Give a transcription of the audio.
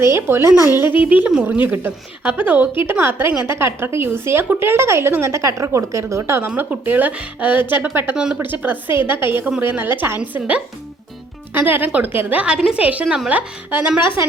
അതേപോലെ നല്ല രീതിയിൽ മുറിഞ്ഞു കിട്ടും. അപ്പോൾ നോക്കിയിട്ട് മാത്രം ഇങ്ങനത്തെ കട്ടറൊക്കെ യൂസ് ചെയ്യുക. കുട്ടികളുടെ കയ്യിലൊന്നും ഇങ്ങനത്തെ കട്ടർ കൊടുക്കരുത് കേട്ടോ. നമ്മൾ കുട്ടികൾ ചിലപ്പോൾ പെട്ടെന്നൊന്ന് പിടിച്ച് പ്രസ് ചെയ്താൽ കൈയൊക്കെ മുറിയാൻ നല്ല ചാൻസ് ഉണ്ട്. അത് കാരണം കൊടുക്കരുത്. അതിനുശേഷം നമ്മൾ ആ.